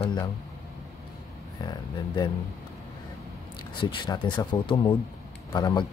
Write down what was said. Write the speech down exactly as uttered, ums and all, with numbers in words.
Lang. Ayan. And then switch natin sa photo mode para mag